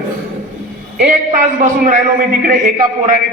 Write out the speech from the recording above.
एक तास बसून राहिलो मी तिकडे. एका पोराने.